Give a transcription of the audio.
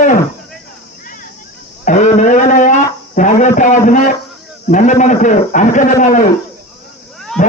అవి లేవలయ్యా, జాగ్రత్త వాటిని మళ్ళీ మనకు అంకదనాలి.